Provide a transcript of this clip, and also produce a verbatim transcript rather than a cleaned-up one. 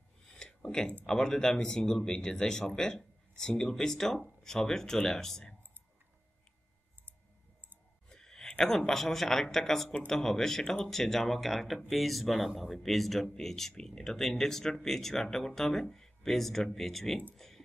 ওকে, আবার যদি আমি সিঙ্গেল পেজে যাই, শপের সিঙ্গেল পেজটাও শপের চলে আসছে। এখন পাশাপাশি আরেকটা কাজ করতে হবে, সেটা হচ্ছে যে আমাকে আরেকটা পেজ বানাতে হবে, page dot PHP. এটা তো index dot PHP, আরেকটা করতে হবে page dot PHP.